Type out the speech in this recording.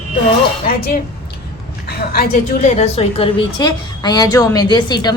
તો આજે ચૂલે રસોઈ કરવી છે. અહીંયા જો મેં દેશી.